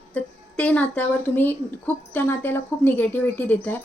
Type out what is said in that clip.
तर ते नात्यावर तुम्ही खूप, त्या नात्याला खूप निगेटिव्हिटी देताय.